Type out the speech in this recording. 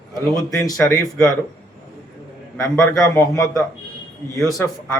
అలువుద్దీన్ షరీఫ్ గారు, మెంబర్గా మొహమ్మద్ యూసఫ్.